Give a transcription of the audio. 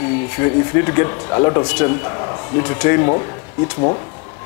If you need to get a lot of strength, you need to train more, eat more.